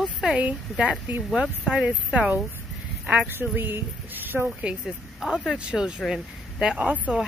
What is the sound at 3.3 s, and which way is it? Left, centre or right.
Speech, right.